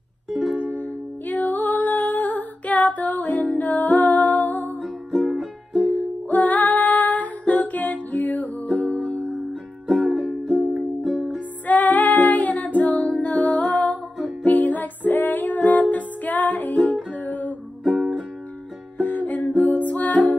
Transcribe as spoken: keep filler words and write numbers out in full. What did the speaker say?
You look out the window while I look at you. Saying I don't know would be like saying that the sky ain't blue. And boots were